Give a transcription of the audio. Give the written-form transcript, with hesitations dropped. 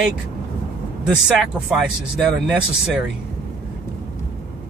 Make the sacrifices that are necessary.